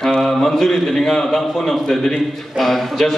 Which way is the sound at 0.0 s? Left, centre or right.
Centre.